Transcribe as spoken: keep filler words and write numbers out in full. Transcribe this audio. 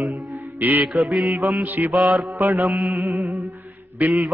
ఏకబిల్వం శివార్పణం. బిల్వ.